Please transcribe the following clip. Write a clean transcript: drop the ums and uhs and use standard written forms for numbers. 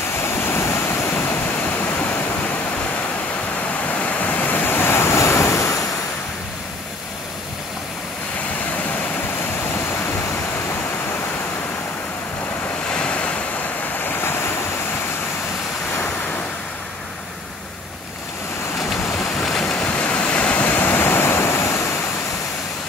(no speech)